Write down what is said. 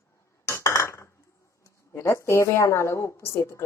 இதில் தேவையான அளவு உப்பு சேர்த்துக்கலாம்.